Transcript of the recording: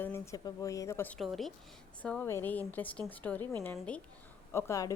నేను చెప్పబోయేది ఒక story. So very interesting story, వినండి. ఒక అడవి.